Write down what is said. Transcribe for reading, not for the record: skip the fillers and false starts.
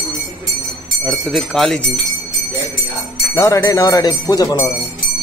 அடுத்தது காளிஜி. நவரடே நவரடே பூஜை பண்ண வராங்க.